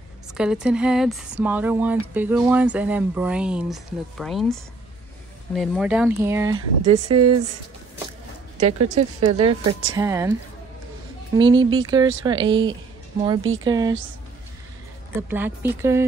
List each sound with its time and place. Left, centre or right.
0.3 s speech: centre
6.9 s speech: right
8.5 s speech: right
9.2 s a woman's voice: centre
11.3 s speech: centre
15.1 s speech: centre